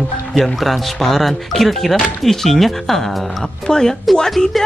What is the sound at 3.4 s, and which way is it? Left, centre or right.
Speech, centre.